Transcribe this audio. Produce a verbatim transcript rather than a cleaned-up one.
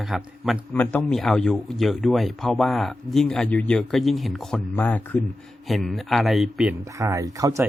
นะครับมันมันต้องมีอายุเยอะด้วย เพราะว่ายิ่งอายุเยอะก็ยิ่งเห็นคนมากขึ้น เห็นอะไรเปลี่ยนถ่ายเข้าใจ